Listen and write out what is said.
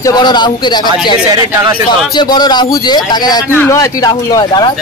সবচেয়ে বড় রাহুকে দেখাচ্ছি, সবচেয়ে বড় রাহু যে তাকে, তুই নয়, তুই রাহু নয়, দাঁড়া।